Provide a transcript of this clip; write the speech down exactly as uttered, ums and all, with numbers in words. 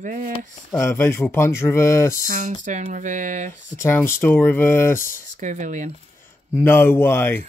Reverse. Uh, Vengeful Punch reverse. Houndstone reverse. The Town Store reverse. Scovillain. No way.